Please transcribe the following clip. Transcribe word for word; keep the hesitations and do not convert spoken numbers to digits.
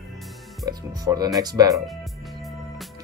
Let's move for the next battle.